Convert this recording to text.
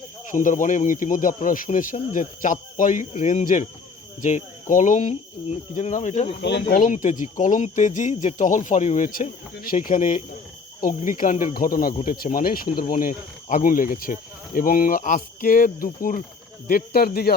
সুন্দরবনে। এবং ইতিমধ্যে আপনারা শুনেছেন যে চাঁদপাই রেঞ্জের যে কলম, কি যেন নাম এটা, কলমতেজি যে টহল ফাঁড়ি রয়েছে সেইখানে অগ্নিকাণ্ডের ঘটনা ঘটেছে, মানে সুন্দরবনে আগুন লেগেছে। এবং আজকে দুপুর 1:30টার দিকে।